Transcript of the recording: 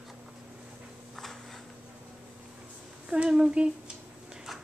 Go ahead, Mookie.